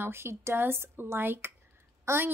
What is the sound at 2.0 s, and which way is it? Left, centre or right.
Speech, right.